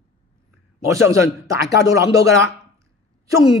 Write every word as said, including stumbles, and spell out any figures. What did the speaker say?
我相信大家都諗到㗎啦，中。